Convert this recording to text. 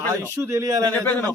ఆ ఇష్యూ తెలియాలనేది.